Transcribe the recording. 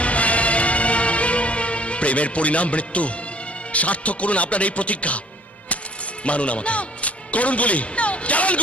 প্রেমের পরিণাম মৃত্যু। সার্থক করুন আপনার এই প্রতিজ্ঞা। মানুন আমাকে, করুন গুলি, চালান।